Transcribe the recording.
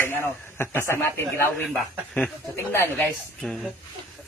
Yung ano, kasang natin kilawin ba. So tingnan nyo guys.